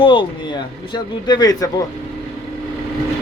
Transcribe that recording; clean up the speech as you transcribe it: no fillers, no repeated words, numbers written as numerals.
Молния. Ну, зараз буду дивитися, бо.